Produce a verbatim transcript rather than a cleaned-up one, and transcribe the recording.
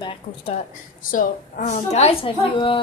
Back with that. So, um, guys, have you uh?